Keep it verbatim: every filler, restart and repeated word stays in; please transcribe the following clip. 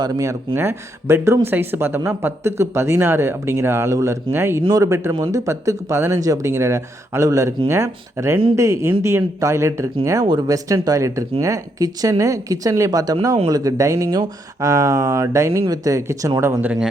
அருமையாக இருக்குங்க. Bedroom size பார்த்தோம்னா பத்துக்கு பதினாறு அப்படிங்கிற அளவில் இருக்குங்க. இன்னொரு பெட்ரூம் வந்து பத்துக்கு பதினஞ்சு அப்படிங்கிற அளவில் இருக்குங்க. ரெண்டு இந்தியன் டாய்லெட் இருக்குங்க. ஒரு வெஸ்டர்ன் டாய்லெட் இருக்குங்க. கிச்சனு கிச்சன்லேயே பார்த்தோம்னா உங்களுக்கு டைனிங்கும் டைனிங் வித் கிச்சனோட வந்துருங்க.